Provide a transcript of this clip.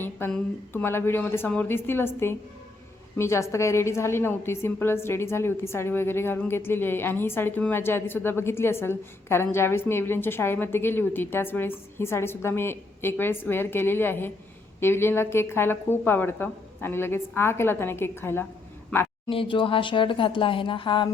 पण तुम्हाला व्हिडिओमध्ये समोर दिसतीलच ते. मी जास्त काही रेडी झाली नव्हती, सिम्पलच रेडी झाली होती. साडी वगैरे घालून घेतलेली आहे आणि ही साडी तुम्ही माझ्या आधीसुद्धा बघितली असेल, कारण ज्यावेळेस मी एव्हलिनच्या शाळेमध्ये गेली होती त्याच वेळेस ही साडीसुद्धा मी एक वेळेस वेअर केलेली आहे. एव्हलिनला केक खायला खूप आवडतं आणि लगेच आ केला त्याने केक खायला. मागने जो हा शर्ट घातला आहे ना, हा.